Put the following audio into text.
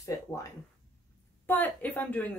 Fit line. But if I'm doing